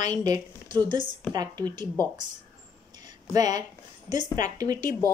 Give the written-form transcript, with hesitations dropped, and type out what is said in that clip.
Find it through this Practivity box, where this Practivity